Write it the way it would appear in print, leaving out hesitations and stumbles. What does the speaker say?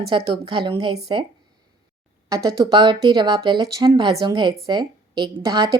चमचा तूप घालून घ्यायचं आहे. आता तुपावरती रवा आपल्याला छान भाजून घ्यायचा आहे. एक 10 ते